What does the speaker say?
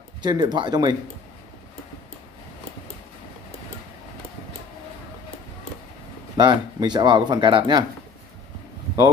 Trên điện thoại cho mình. Đây, mình sẽ vào cái phần cài đặt nhá.